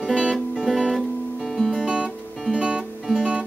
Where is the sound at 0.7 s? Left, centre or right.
Centre.